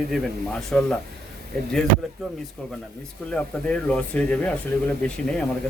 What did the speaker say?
দেবেন মাশাআল্লাহ। এই ড্রেসগুলো কেউ মিস করবেন না, মিস করলে আপনাদের লস হয়ে যাবে। আসলে এগুলো বেশি নেই আমাদের কাছে।